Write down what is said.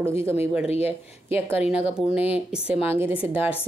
की कमी पड़ रही है, या करीना कपूर ने इससे मांगे थे सिद्धार्थ से।